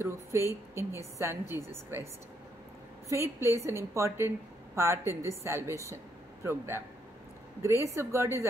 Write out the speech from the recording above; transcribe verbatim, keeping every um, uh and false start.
Through faith in His Son Jesus Christ. Faith plays an important part in this salvation program. Grace of God is.